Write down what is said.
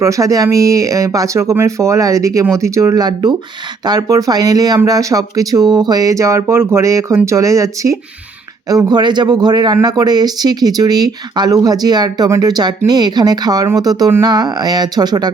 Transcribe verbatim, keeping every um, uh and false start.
প্রসাদে আমি পাঁচ রকমের ফল আর এদিকে মতিচুর লাড্ডু। তারপর ফাইনালি আমরা সব কিছু হয়ে যাওয়ার পর ঘরে এখন চলে যাচ্ছি। ঘরে যাব, ঘরে রান্না করে এসছি খিচুড়ি, আলু ভাজি আর টমেটো চাটনি। এখানে খাওয়ার মতো তো না, ছশো টাকা।